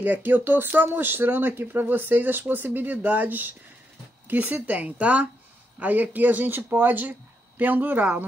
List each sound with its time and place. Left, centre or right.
0.0 s speech: right